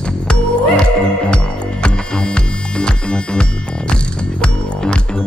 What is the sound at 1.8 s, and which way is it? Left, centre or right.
Music, left.